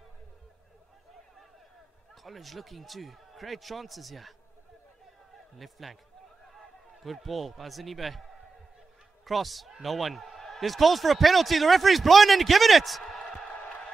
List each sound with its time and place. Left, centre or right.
2.2 s a man's voice: centre
5.6 s a man's voice: centre
13.5 s a sound: left